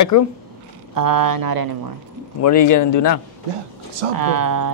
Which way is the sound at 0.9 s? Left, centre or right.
Right.